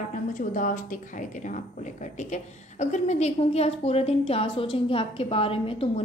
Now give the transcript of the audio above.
Partner मुझे उदास दिखाई दे रहे हैं आपको लेकर, ठीक है। अगर मैं देखूं कि आज पूरा दिन क्या सोचेंगे आपके बारे में, तो।